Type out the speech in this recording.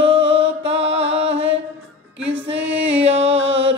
होता है किसी और।